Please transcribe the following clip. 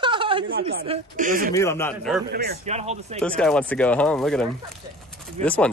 You're not done. Doesn't mean I'm not nervous. Come here. You got to hold the snake. This guy wants to go home. Look at him. This one's